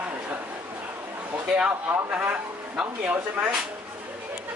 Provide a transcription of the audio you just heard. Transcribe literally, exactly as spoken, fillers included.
โอเคเอาพร้อมนะฮะ น้องเหมียวใช่ไหม